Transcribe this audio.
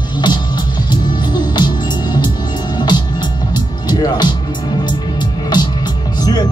Yeah.